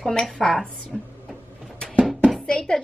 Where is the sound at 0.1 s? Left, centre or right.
Centre.